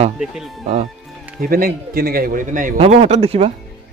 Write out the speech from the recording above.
দেখিলো। অঁ। সেইপিনে কেনেকৈ আহিব? সেইপিনে আহিব। হ'ব, হঠাৎ দেখিবা।